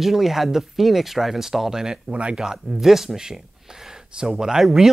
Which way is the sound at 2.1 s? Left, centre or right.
Right.